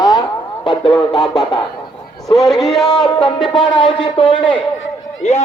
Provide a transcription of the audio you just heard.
पंत म्हणून काम पाहतात. स्वर्गीय संदीपान आवजी तोरणे या.